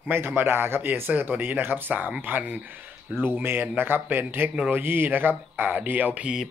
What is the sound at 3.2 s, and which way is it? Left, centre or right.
A man's voice, right.